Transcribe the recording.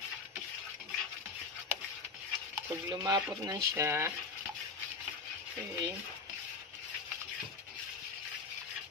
Pag lumapot na siya, okay.